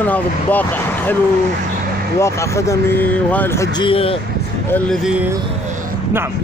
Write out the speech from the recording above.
هذا بواقع حلو، واقع خدمي، وهاي الحجية الذي نعم.